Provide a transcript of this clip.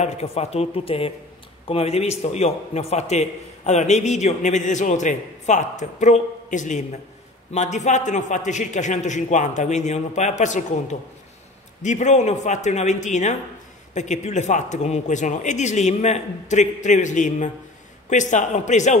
Perché ho fatto tutte, come avete visto, io ne ho fatte, allora nei video ne vedete solo tre, Fat, Pro e Slim, ma di Fat ne ho fatte circa 150, quindi non ho perso il conto. Di Pro ne ho fatte una ventina, perché più le Fat comunque sono, e di Slim 3 Slim. Questa l'ho presa.